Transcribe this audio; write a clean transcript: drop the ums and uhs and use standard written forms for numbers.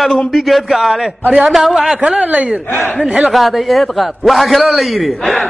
Humbigeedka aale. Aryaadhaha waxaa kaloo la yidhi nin xil qaaday eed qaad. Waxaa kaloo la yidhi.